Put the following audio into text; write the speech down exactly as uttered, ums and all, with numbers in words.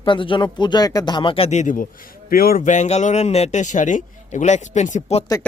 আপনাদের জন্য পূজার একটা ধামাকা দিয়ে দিব। পিওর ব্যাঙ্গালোরের নেটের শাড়ি, এগুলো এক্সপেন্সিভ প্রত্যেকটা।